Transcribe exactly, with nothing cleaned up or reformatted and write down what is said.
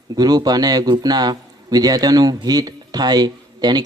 Group અને ગ્રુપના વિદ્યાર્થીઓનું હિત થાય તેની.